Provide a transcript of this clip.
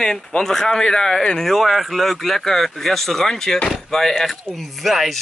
In. Want we gaan weer naar een heel erg leuk, lekker restaurantje waar je echt onwijs